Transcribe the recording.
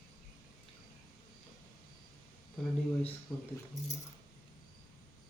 त्याला डिवाइस कोणते?